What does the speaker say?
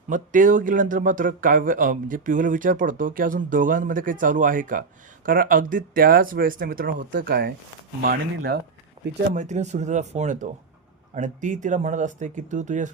मग ते दोघं गेल्यानंतर मात्र काव्य म्हणजे पिहूला विचार पडतो की अजून दोघांमध्ये काही चालू आहे का? कारण अगदी त्याच वेळेस ना मित्रांनो होतं काय, मानिनीला तिच्या मैत्रीण सुनीताचा फोन येतो आणि ती तिला म्हणत असते की तू तुझ्या